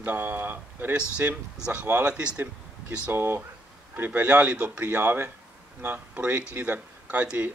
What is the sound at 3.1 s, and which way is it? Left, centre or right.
Speech, right.